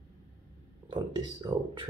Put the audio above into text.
From this whole trip.